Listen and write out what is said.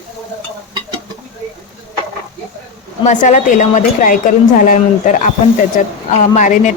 मसाला तेलामध्ये फ्राय करून झाल्यानंतर आपण त्याच्यात मॅरिनेट.